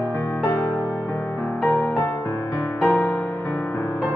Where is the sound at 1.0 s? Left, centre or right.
Centre.